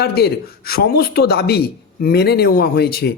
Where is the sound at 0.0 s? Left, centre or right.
Left.